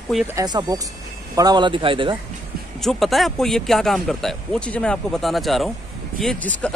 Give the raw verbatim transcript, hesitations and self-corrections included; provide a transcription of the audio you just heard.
आपको एक ऐसा बॉक्स बड़ा वाला दिखाई देगा, जो पता है आपको ये क्या काम करता है, वो चीजें मैं आपको बताना चाह रहा हूँ। ये जिसका।